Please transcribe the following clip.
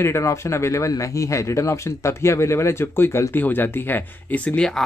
Return option available नहीं है। Return option तभी अवेलेबल है जब कोई गलती हो जाती है, इसलिए।